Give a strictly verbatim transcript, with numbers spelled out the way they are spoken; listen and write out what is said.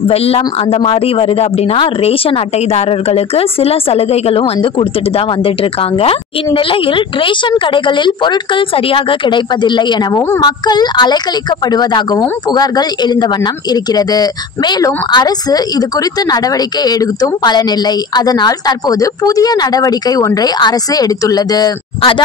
வெள்ளம் அந்த மாதிரி வருது அப்படின்னா ரேஷன் அட்டைதாரர்களுக்கு சில சலுகைகளும் வந்து கொடுத்துட்டு தான் வந்துட்டு இருக்காங்க. இந்நிலையில் ரேஷன் கடைகளில் பொருட்கள் சரியாக கிடைப்பதில்லை எனவும் மக்கள் அலைக்கழிக்கப்படுவதாகவும் புகார்கள் எழுந்த வண்ணம் இருக்கிறது. மேலும் அரசு இது குறித்து நடவடிக்கை எடுத்தும் பலனில்லை. அதனால் தற்போது புதிய நடவடிக்கை ஒன்றை அரசு எடுத்துள்ளது.